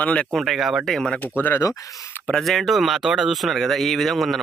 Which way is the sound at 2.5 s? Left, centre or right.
Centre.